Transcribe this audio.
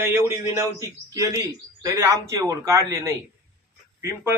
एवढी विनंती केली तरी आमचे ओढ काढले नाही. पिंपळ.